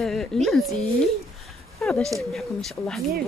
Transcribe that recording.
المنزل. غادي نشارك معكم ان شاء الله.